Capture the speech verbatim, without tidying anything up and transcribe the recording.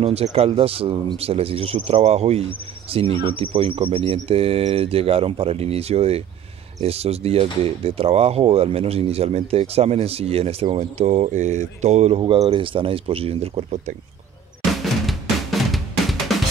Once Caldas se les hizo su trabajo y sin ningún tipo de inconveniente llegaron para el inicio de estos días de, de trabajo, o al menos inicialmente de exámenes, y en este momento eh, todos los jugadores están a disposición del cuerpo técnico.